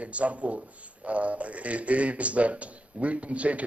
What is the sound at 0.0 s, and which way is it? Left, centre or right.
A man's voice, right.